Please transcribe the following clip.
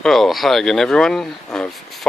Well, hi again everyone. I've